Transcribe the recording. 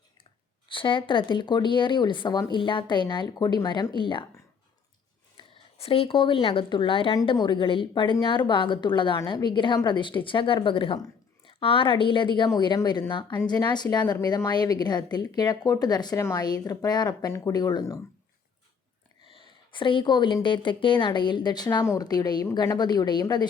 ക്ഷേത്രത്തിൽ കൊടിയേറി ഉത്സവം ഇല്ലാത്തതിനാൽ കൊടിമരം ഇല്ല. ശ്രീകോവിലിനകത്തുള്ള രണ്ട് മുറികളിൽ പടിഞ്ഞാറുഭാഗത്തുള്ളതാണ് വിഗ്രഹം പ്രതിഷ്ഠിച്ച ഗർഭഗൃഹം. 6 അടിയിലധികം ഉയരം വരുന്ന അഞ്ജനാശിലാ നിർമ്മിതമായ വിഗ്രഹത്തിൽ കിഴക്കോട്ടു ദർശനമായി തൃപ്രയാറപ്പൻ കുടികൊള്ളുന്നു. ശ്രീകോവിലിന്റെ തെക്കേ നടയിൽ ദക്ഷിണാമൂർത്തിയുടെയും ഗണപതിയുടെയും പ്രതിഷ്ഠ.